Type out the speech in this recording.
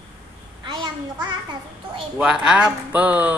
Ayam itu kan ada tutuke. Kuah apa?